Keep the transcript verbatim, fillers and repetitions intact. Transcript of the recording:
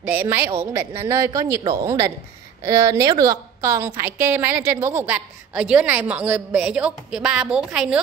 Để máy ổn định ở nơi có nhiệt độ ổn định. Ờ, nếu được còn phải kê máy lên trên bốn cục gạch. Ở dưới này mọi người bể cho Út ba bốn khay nước.